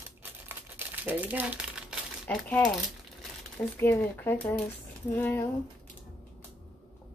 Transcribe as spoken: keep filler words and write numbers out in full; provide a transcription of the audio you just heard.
There you go. Okay, let's give it a quick little smell.